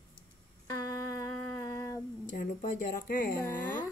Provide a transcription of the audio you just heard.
A. Jangan lupa jaraknya ya.